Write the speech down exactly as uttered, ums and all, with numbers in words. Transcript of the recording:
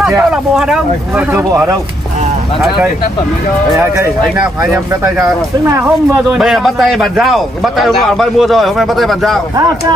Câu lạc bộ Hà Đông. Câu lạc bộ Hà Đông. Hai cây. Đây, hai cây. Anh nào, hai anh em bắt tay ra. Tức là hôm vừa rồi. Bây giờ bắt tay bàn giao, bắt tay hôm nọ bắt mua rồi, hôm nay bắt tay bàn giao. À,